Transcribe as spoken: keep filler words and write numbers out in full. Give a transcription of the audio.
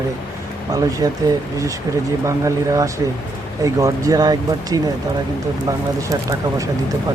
মালয়েশিয়াতে বিশেষ করে যে বাঙালিরা আসে, এই ঘর যারা একবার চিনে তারা কিন্তু বাংলাদেশে আর টাকা পয়সা দিতে পারে।